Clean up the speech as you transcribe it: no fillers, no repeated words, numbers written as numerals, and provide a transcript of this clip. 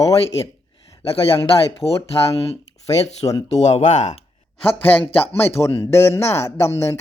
101 แล้วก็ยังได้โพสต์ทางเฟซส่วนตัวว่าฮักแพงจะไม่ทนเดินหน้าดำเนิน